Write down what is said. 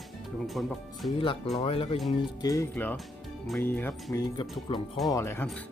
คือบางคนบอกซื้อหลักร้อยแล้วก็ยังมีเก๊อีกเหรอมีครับมีเกือบทุกหลวงพ่อเลยครับ